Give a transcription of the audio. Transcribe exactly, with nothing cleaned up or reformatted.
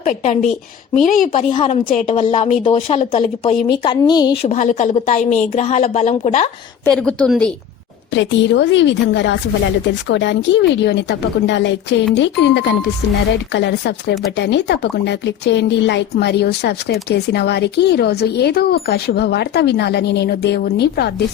పెట్టండి. మీరు ఈ పరిహారం చేయటం వల్ల మీ దోషాలు తొలగిపోయి మీకు అన్ని శుభాలు కలుగుతాయి. మీ గ్రహాల బలం కూడా పెరుగుతుంది. ప్రతిరోజు ఈ విధంగా రాశి ఫలాలు తెలుసుకోవడానికి వీడియోని తప్పకుండా లైక్ చేయండి. క్రింద కనిపిస్తున్న red colour subscribe button ని తప్పకుండా క్లిక్ చేయండి. లైక్ మరియు సబ్స్క్రైబ్ చేసిన వారికి ఈ రోజు ఏదో ఒక శుభవార్త వినాలని నేను దేవుణ్ణి ప్రార్థిస్తున్నాను.